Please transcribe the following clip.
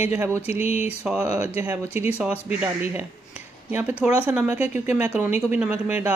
जो है वो चिली सॉस भी डाली है। यहाँ पे थोड़ा सा नमक है क्योंकि मैकरोनी को भी नमक में